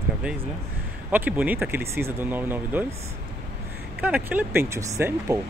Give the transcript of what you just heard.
Outra vez, né? Olha que bonito aquele cinza do 992. Cara, aquilo é Paint Sample?